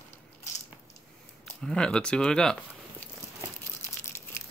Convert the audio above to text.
Alright, let's see what we got.